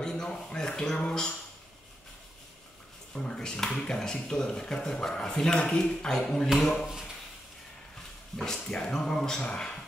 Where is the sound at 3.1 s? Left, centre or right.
Centre.